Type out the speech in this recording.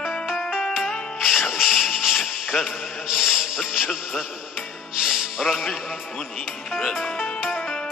잠시 잠깐 스쳐가는 사랑일 뿐이라고.